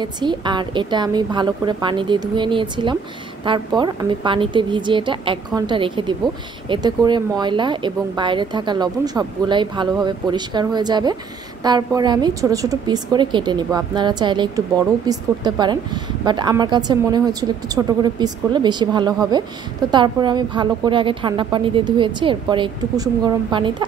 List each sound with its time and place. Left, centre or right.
0.0 s a woman's voice: centre